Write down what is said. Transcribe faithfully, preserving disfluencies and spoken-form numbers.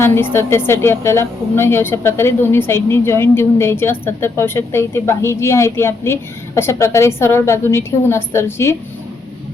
छान दिसतात. त्यासाठी आपल्याला पूर्ण हे अशा प्रकारे दोन्ही साईडनी जॉईंट देऊन द्यायचे असतात. तर पाहू शकता, इथे बाही जी आहे ती आपली अशा प्रकारे सरळ बाजूने ठेवून अस्तरची.